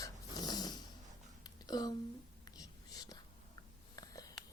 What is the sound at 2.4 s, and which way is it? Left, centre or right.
Whispering, centre.